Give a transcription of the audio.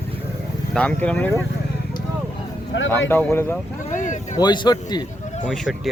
দাম কিরম নেবে? দামটাও বলে দাও। 65। 65।